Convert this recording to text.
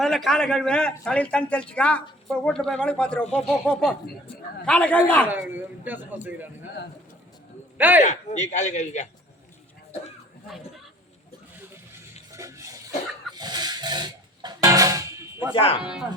முதல்ல காலை கழுவு, தலையில் தண்ணி தெளிச்சுக்கா, போய் வீட்டில் போய் வேலைக்கு பார்த்துருவோம். போ போ போ போ, காலை கழுவுடா. வித்தியாசமா செய்யறானுங்க. டேய், நீ காலை கழுவிக்க. மச்சான்.